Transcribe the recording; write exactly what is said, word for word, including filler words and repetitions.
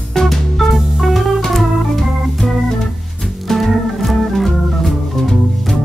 (no speech)